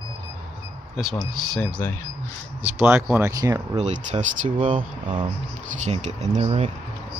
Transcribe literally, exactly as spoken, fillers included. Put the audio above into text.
This one, same thing. This black one I can't really test too well. Um, you can't get in there right.